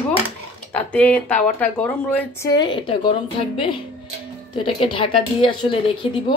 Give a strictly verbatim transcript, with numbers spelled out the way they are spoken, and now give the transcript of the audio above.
তাতে তাওয়াটা গরম রয়েছে, এটা গরম থাকবে, তো এটাকে ঢাকা দিয়ে আসলে রেখে দিব।